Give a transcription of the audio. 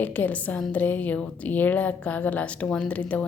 ಕೆಲಸ ಅಂದರೆ ಹೇಳೋಕ್ಕಾಗಲ್ಲ ಅಷ್ಟು ಒಂದರಿಂದ.